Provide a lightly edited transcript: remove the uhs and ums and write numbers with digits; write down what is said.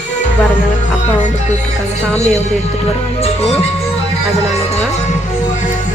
பாருங்க, அப்பா வந்து போயிட்டுருக்காங்க. சாமியை வந்து எடுத்துகிட்டு வருவாங்க இப்போது, அதனால தான்.